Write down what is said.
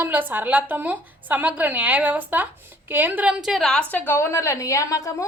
సరళత్వము, సమగ్ర న్యాయ వ్యవస్థ, కేంద్రంచే రాష్ట్ర గవర్నర్ల నియామకము.